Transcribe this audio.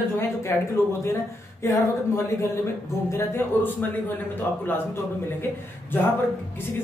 जो है, जो कैट के लोग होते हैं ना, ये हर वक्त मोहल्ले गले में घूमते रहते हैं और उस मोहल्ले गले में तो आपको लाजमी तौर पर मिलेंगे जहां पर किसी।